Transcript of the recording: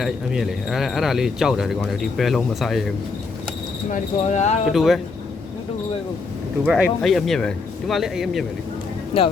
အမြင့်လေအဲ့ဒါလေးကြောက်တယ်ဒီကောင်လေးဒီပဲလုံးမစားရဲဘူး။ ဒီမှာဒီကောလာ တူတူပဲ။ တူတူပဲကို။ တူပဲအဲ့အမြင့်ပဲဒီမှာလေးအဲ့အမြင့်ပဲလေ။